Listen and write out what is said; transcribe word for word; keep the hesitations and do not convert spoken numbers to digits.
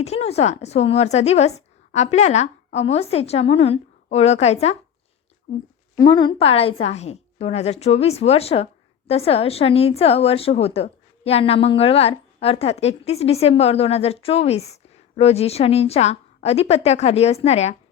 तिथीनुसार सोमवारचा दिवस आपल्याला अमावस्येचा म्हणून ओळखायचा म्हणून पाळायचा आहे. दोन हजार चोवीस वर्ष तसं शनीचं वर्ष होतं. यांना मंगळवार अर्थात एकतीस डिसेंबर दोन हजार चोवीस रोजी शनीच्या अधिपत्याखाली असणाऱ्या.